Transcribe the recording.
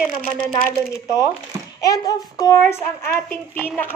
Na mananalo nito. And of course, ang ating pinaka